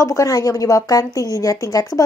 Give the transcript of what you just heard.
Bukan hanya menyebabkan tingginya tingkat